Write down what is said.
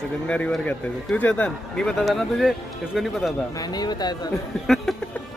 Ganga river कहते हैं। क्यों चेतन, नहीं पता था ना तुझे? इसको नहीं पता था? मैं नहीं बताया था।